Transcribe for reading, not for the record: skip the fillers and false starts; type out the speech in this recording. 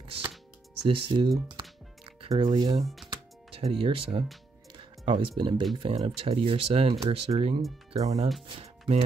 Zissou, Kirlia, Teddiursa. Always been a big fan of Teddiursa and Ursaring growing up. Man,